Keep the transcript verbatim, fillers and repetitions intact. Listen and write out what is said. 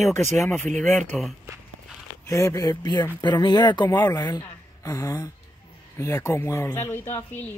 Que se llama Filiberto. Es, es bien, pero mira cómo habla él. Ajá. Mira cómo habla. Saluditos a Fili.